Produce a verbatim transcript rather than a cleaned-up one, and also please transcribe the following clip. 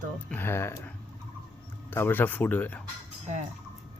হ্যাঁ, তারপরে সব ফুটবে। হ্যাঁ।